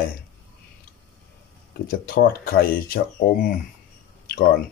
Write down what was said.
ก็จะทอดไข่ชะอม ก่อน